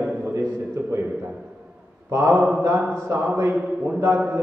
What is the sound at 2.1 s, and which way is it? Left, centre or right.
A man's voice, right.